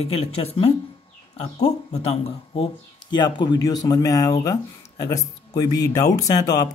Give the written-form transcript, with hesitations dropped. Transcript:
के लेक्चर्स में आपको बताऊंगा। होप कि आपको वीडियो समझ में आया होगा। अगर कोई भी डाउट्स हैं तो आप।